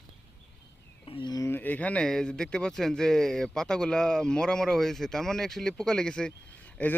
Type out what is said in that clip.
এখানে দেখতে পাচ্ছেন যে পাতাগুলা মরা মরা হয়েছে, তার মানে অ্যাকচুয়ালি পোকা লেগেছে। এই যে।